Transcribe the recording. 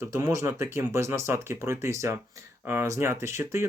Тобто можна таким без насадки пройтися, зняти щетину.